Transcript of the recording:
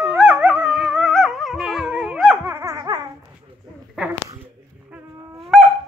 (no speech)